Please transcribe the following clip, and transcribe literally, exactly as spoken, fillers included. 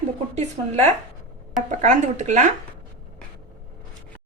இந்த குட்டி ஸ்பூனில் இப்போ கலந்து விட்டுக்கலாம்.